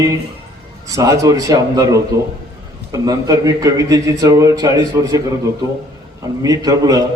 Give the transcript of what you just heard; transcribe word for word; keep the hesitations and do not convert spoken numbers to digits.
सहाच वर्ष आमदार होतो, पण नंतर मी कवितेची चळवळ चाळीस वर्ष करत होतो आणि मी ठरवलं.